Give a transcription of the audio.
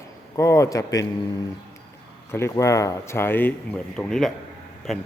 ก็จะเป็น เขาเรียกว่าใช้เหมือนตรงนี้แหละแผ่น